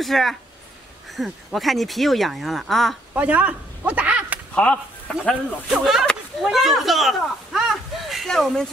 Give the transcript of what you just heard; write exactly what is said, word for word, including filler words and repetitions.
是，我看你皮又痒痒了啊！宝强，给我打！好，打他老我要啊！在我们。